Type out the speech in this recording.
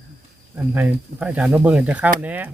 อันให้พระอาจารย์มาเบิ่งให้จะเข้าแหน่